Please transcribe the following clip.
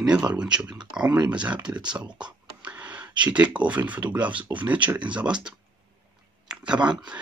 Never went shopping، عمري ما ذهبت للتسوق. She take often photographs of nature in the past. طبعا.